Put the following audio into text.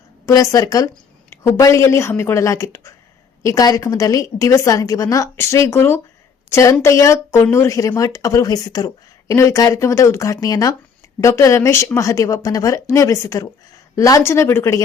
ಪುರ ಸರ್ಕಲ್, ಹುಬ್ಬಳ್ಳಿಯಲ್ಲಿ ಹಮ್ಮಿಕೊಳ್ಳಲಾಗಿತ್ತು. ಈ ಕಾರ್ಯಕ್ರಮದಲ್ಲಿ ದಿವ್ಯ ಸಾನ್ನಿಧ್ಯವನ್ನ ಶ್ರೀ ಗುರು ಚರಂತಯ್ಯ ಕೊಣ್ಣೂರು ಹಿರೇಮಠ್ ಅವರು ವಹಿಸಿದ್ದರು. ಇನ್ನು ಈ ಕಾರ್ಯಕ್ರಮದ ಉದ್ಘಾಟನೆಯನ್ನ ಡಾ ರಮೇಶ್ ಮಹದೇವಪ್ಪನವರ್ ನೆರವೇರಿಸಿದರು. ಲಾಂಛನ ಬಿಡುಗಡೆಯ.